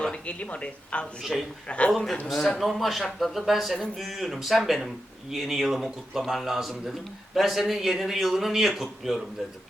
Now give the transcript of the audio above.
Doğru geleyim oraya alsın. Şey, Rahat oğlum dedim, sen normal şartlarda ben senin büyüğünüm. Sen benim yeni yılımı kutlaman lazım dedim. Ben senin yeni yılını niye kutluyorum dedim.